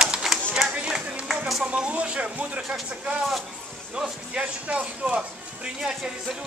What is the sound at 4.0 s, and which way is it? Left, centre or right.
Speech, right.